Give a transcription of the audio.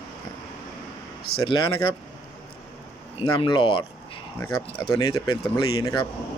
เสร็จแล้วนะครับ นำหลอดนะครับตัวนี้จะเป็นสำลีนะครับ